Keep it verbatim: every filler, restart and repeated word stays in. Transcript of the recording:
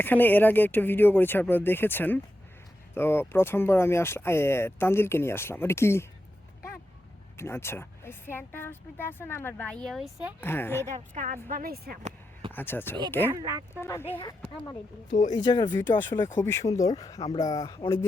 এখানে এর আগে একটা ভিডিও করেছি, আপনারা দেখেছেন। তো প্রথমবার আমি আসলাম, তানজিলকে নিয়ে আসলাম। এটা কি? আচ্ছা, ওই সেন্টার হসপিটাল আছে না, আমার ভাইয়া হইছে, হ্যাঁ। এটার কার্ড বানাইছে। আচ্ছা আচ্ছা, ওকে। এটা লাগতো না দেহা আমার। তো এই জায়গার ভিউটা আসলে খুবই সুন্দর। আমরা অনেকদিন।